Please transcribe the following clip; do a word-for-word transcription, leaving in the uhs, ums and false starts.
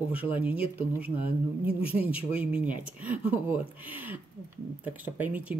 Желания нет, то нужно, ну, не нужно ничего и менять. Вот. Так что поймите.